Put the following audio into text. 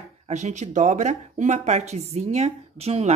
A gente dobra uma partezinha de um lado.